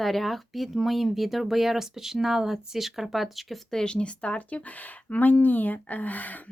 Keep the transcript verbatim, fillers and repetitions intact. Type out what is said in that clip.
Під моїм відео, бо я розпочинала ці шкарпеточки в тижні стартів. Мені е,